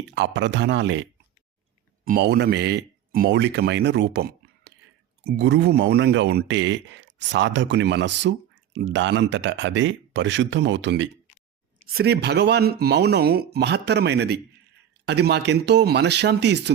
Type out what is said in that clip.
అప్రధానాలే. మౌనమే మౌలికమైన రూపం. గురువు మౌనంగా ఉంటే సాధకుని మనస్సు దానంతట అదే పరిశుద్ధమవుతుంది. శ్రీ భగవాన్ మౌనం మహత్తరమైనది. అది మాకెంతో మనశ్శాంతి ఇస్తుంది.